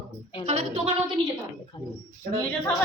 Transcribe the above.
তাহলে তো দোকানেও তো নিয়ে যেতে হবে। নিয়ে যেতে হবে।